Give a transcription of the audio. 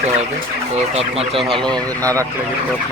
হবে। তো তাপমাত্রা ভালোভাবে না রাখলে কিন্তু।